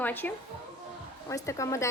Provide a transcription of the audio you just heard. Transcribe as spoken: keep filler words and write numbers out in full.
Ночі. Ось така модель.